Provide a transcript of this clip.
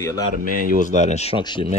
A lot of manuals, a lot of instruction